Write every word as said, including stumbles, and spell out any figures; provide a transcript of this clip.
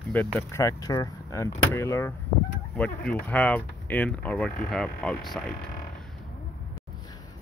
With the tractor and trailer, what you have in or what you have outside.